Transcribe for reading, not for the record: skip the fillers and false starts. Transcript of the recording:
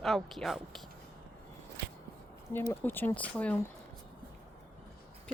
Auki, auki. Idziemy uciąć swoją.